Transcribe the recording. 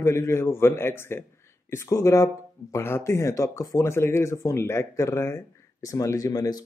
Value जो है वो 1x है। इसको अगर आप बढ़ाते हैं तो आपका फ़ोन ऐसा लगेगा जैसे फ़ोन लैग कर रहा है। जैसे मान लीजिए मैंने इसको